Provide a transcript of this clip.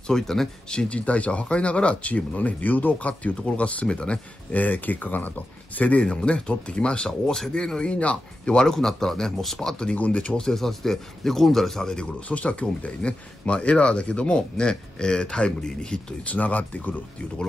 そういったね、新陳代謝を図りながら、チームのね、流動化っていうところが進めたね、結果かなと。セデーニョもね、取ってきました。おー、セデーニョいいな。で、悪くなったらね、もうスパッと2軍で調整させて、で、ゴンザレス上げてくる。そしたら今日みたいにね、まあ、エラーだけども、ね、タイムリーにヒットにつながってくるっていうところ。